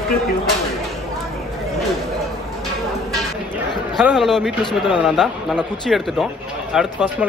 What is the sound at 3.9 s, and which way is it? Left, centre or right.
Speech, centre.